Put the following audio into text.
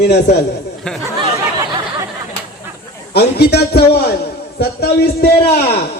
नसल. अंकिता चव्हाण 27-13.